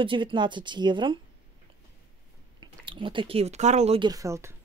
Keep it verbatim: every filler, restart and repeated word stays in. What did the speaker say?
девятнадцать евро. Вот такие вот Карл Лагерфельд.